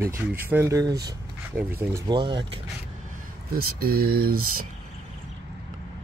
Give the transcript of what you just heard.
Big, huge fenders. Everything's black. This is